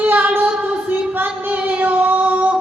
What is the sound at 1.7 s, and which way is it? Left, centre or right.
Singing, right.